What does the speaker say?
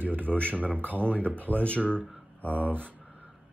Devotion that I'm calling The Pleasure of